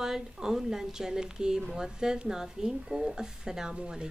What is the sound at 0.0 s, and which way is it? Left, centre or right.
Speech, centre.